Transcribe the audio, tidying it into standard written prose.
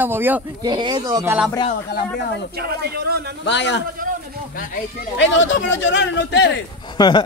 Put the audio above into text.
Movió. ¿Qué es eso? Calambreado, calambreado. Vaya. ¡Ey, nosotros somos los llorones, no ustedes!